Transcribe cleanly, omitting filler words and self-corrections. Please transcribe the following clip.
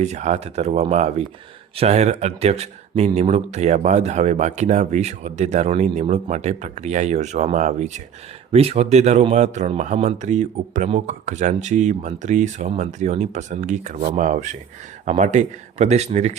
જ હાથ ધરવામાં આવી. શહેર અધ્યક્ષની નિમણૂક થયા બાદ હવે બાકીના 20 હોદ્દેદારોની નિમણૂક માટે પ્રક્રિયા યોજવામાં આવી છે. 20 હોદ્દેદારોમાં ત્રણ મહામંત્રી, ઉપપ્રમુખ, ખજાનચી, મંત્રી, સહમંત્રીઓની પસંદગી કરવામાં આવશે. આ માટે પ્રદેશ નિરીક્ષક.